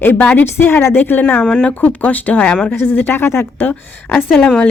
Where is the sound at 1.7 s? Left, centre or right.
Left.